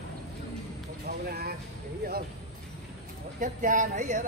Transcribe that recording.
Thôi nè, chỉ vô. Chết cha nãy giờ.